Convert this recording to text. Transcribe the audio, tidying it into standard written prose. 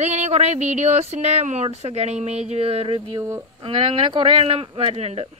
ഇതിങ്ങനെ കുറേ വീഡിയോസിന്റെ മോഡ്സ് ഒക്കെയാണ്, ഇമേജ് റിവ്യൂ, അങ്ങനെ അങ്ങനെ കുറേ എണ്ണം വരുന്നുണ്ട്.